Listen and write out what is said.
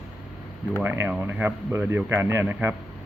URL นะครับ เบอร์เดียวกันเนี่ยนะครับ